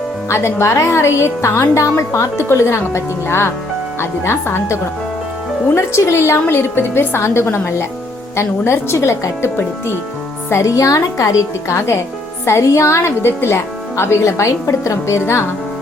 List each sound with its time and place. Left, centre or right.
0.3 s speech: left
5.7 s speech: left
6.5 s a woman's voice: left
10.5 s a woman's voice: left
12.5 s speech: left